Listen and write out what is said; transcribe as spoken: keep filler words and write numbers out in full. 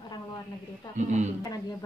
Orang luar negeri itu aku nggak Mm-mm. karena dia.